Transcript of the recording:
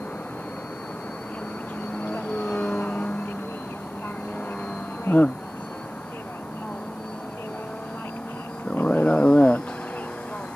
Huh. Fell right out of that.